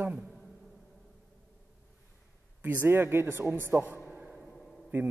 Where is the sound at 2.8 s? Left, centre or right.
Right.